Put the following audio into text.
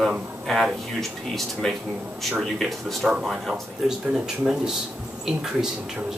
Add a huge piece to making sure you get to the start line healthy. There's been a tremendous increase in terms